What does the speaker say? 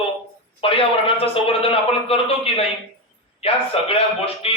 पर्यावरणाचं संवर्धन आपण करतो की नाही? या सगळ्या गोष्टी.